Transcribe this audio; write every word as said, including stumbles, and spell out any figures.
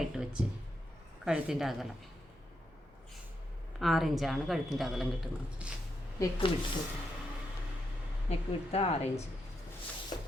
ഇട്ട് വെച്ച് കഴുത്തിന്റെ അകലം ആറിഞ്ചാണ് കഴുത്തിന്റെ അകലം കിട്ടുന്നത്. Neck width neck width ആറിഞ്ച്.